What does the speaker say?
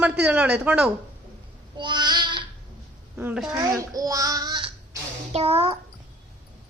ಮಾಡ್ತಿದ್ರಲ್ಲ ಅವಳು, ಎತ್ಕೊಂಡೋಗು. ಹ್ಞೂ.